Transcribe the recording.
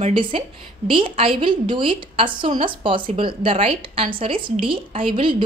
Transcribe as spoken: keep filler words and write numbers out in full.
Medicine. D. I will do it as soon as possible. The right answer is D. I will do.